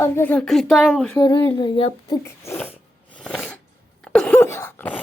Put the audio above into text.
Arkadaşlar, 40 tane başarıyla yaptık.